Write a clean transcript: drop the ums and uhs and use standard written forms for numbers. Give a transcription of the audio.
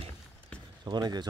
저거는 이제.